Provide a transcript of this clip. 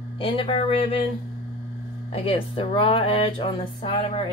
End of our ribbon against the raw edge on the side of our